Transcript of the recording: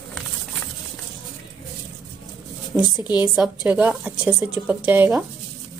जिससे कि ये सब जगह अच्छे से चिपक जाएगा।